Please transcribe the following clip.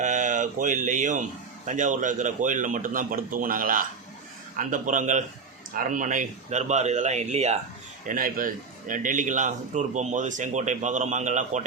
கோயில்லையும் தஞ்சாவூரில் இருக்கிற கோயிலில் மட்டும்தான் படுத்து தூங்குனாங்களா? அந்த புறங்கள், அரண்மனை, தர்பார் இதெல்லாம் இல்லையா? ஏன்னா இப்போ டெல்லிக்கெல்லாம் டூர் போகும்போது செங்கோட்டை பார்க்குறோம், அங்கெல்லாம் கோட்டை.